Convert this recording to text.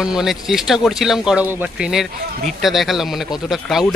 মানে চেষ্টা করছিলাম করাবো, বা ট্রেনের ভিড়টা দেখালাম, মানে কতটা ক্রাউড।